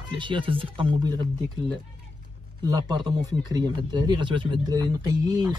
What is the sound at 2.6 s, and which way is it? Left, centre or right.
Speech, centre.